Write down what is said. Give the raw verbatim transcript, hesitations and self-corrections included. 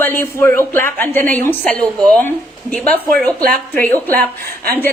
Usually four o'clock, andyan na yung salubong. Di ba four o'clock, three o'clock, andyan.